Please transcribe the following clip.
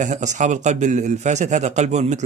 أصحاب القلب الفاسد هذا قلبهم مثل.